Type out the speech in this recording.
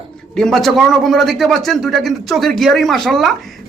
ডিম বাচ্চা করানো বন্ধুরা দেখতে পাচ্ছেন, দুইটা কিন্তু চোখের গিয়ারই মাশাল্লাহ।